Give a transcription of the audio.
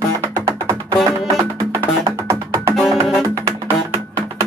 (no speech)